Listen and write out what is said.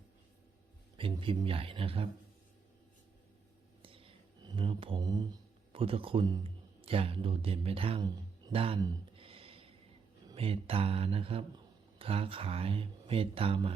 เป็นพิมพ์ใหญ่นะครับ เนื้อผงพุทธคุณจะโดดเด่นไปทางด้าน เมตตานะครับ ค้าขายเมตตามหา